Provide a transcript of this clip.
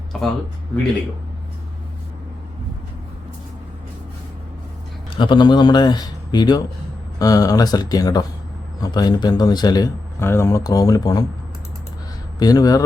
അപ്പോൾ നമുക്ക് വീഡിയോയിലേക്ക് പോകാം. അപ്പം നമുക്ക് നമ്മുടെ വീഡിയോ ആളെ സെലക്ട് ചെയ്യാം കേട്ടോ. അപ്പോൾ അതിനിപ്പോൾ എന്താണെന്ന് വെച്ചാൽ ആദ്യം നമ്മൾ ക്രോമിൽ പോകണം. അപ്പോൾ ഇതിന് വേറൊരു